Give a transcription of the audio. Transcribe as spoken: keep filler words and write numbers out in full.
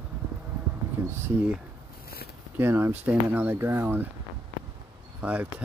You can see, again, I'm standing on the ground, five ten.